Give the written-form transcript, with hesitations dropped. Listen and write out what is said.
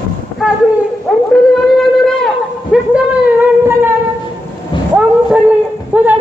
사기 엉터리 의원으로 국정을 농단한 엉터리.